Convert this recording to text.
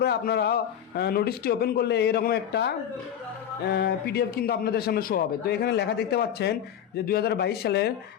আপনারা নোটিশটি ওপেন করলে এরকম একটা পিডিএফ কিন্তু আপনাদের সামনে শো হবে। তো এখানে লেখা দেখতে পাচ্ছেন যে 2022 সালের।